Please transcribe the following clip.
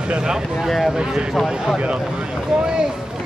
Yeah, but too tight. Get up.